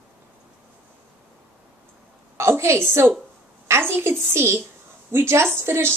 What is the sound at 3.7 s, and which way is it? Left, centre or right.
A woman's voice, right.